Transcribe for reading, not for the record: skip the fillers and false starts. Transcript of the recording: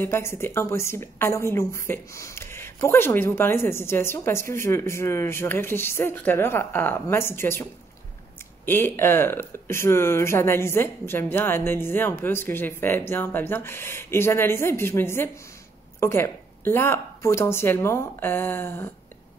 Pas que c'était impossible, alors ils l'ont fait. Pourquoi j'ai envie de vous parler de cette situation? Parce que je réfléchissais tout à l'heure à ma situation et j'analysais, j'aime bien analyser un peu ce que j'ai fait, bien, pas bien, et j'analysais et puis je me disais, ok, là, potentiellement,